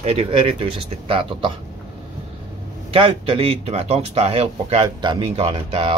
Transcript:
Erityisesti tää käyttöliittymä, että onko tää helppo käyttää, minkälainen tää.